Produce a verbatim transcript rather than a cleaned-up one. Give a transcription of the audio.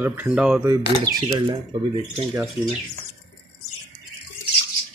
जब ठंडा हो तो ये ब्रीड अच्छी कर लें। तो अभी देखते हैं क्या सीन है।